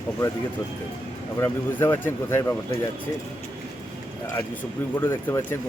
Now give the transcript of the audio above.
অপরাধীকে ধরতে। তারপর আপনি বুঝতে পারছেন কোথায় ব্যাপারটা যাচ্ছে। আজকে সুপ্রিম কোর্টও দেখতে পাচ্ছেন।